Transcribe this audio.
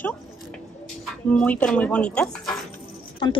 Muy, pero muy bonitas. Tanto.